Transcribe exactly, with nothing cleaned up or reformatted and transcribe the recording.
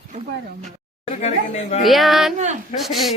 Viaan.